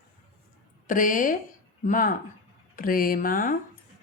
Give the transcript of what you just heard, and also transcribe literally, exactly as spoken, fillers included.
ప్రేమ, ప్రేమ.